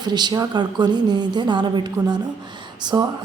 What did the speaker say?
ఫ్రెష్గా కడుక్కొని నేనైతే నానబెట్టుకున్నాను. సో.